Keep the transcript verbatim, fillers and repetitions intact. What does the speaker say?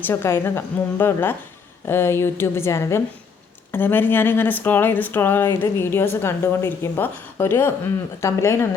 ഒക്കെ ആയിരുന്നു മുമ്പുള്ള യൂട്യൂബ് ചാനൽ. അതേമാതിരി ഞാനിങ്ങനെ സ്ക്രോൾ ചെയ്ത് സ്ക്രോൾ ചെയ്ത് വീഡിയോസ് കണ്ടുകൊണ്ടിരിക്കുമ്പോൾ ഒരു തംബ്നെയിൽ ഒന്ന്.